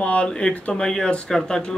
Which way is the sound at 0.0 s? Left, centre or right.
Left.